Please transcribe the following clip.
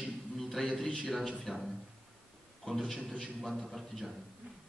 Mitragliatrici e lanciafiamme contro 150 partigiani.